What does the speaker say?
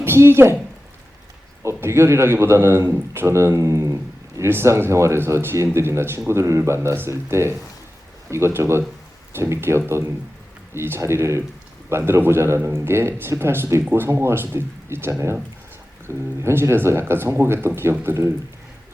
비결. 비결이라기보다는 저는 일상생활에서 지인들이나 친구들을 만났을 때 이것저것 재밌게 어떤 이 자리를 만들어 보자라는 게 실패할 수도 있고 성공할 수도 있잖아요. 그 현실에서 약간 성공했던 기억들을.